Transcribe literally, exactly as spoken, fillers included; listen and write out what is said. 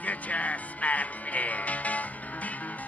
Gece Smurfy.